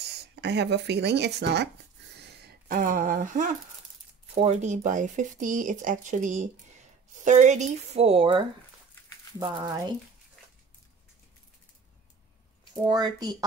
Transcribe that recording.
I have a feeling it's not. 40 by 50. It's actually 34 by 40.